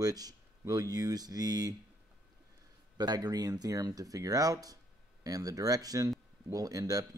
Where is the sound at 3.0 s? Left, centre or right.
Right.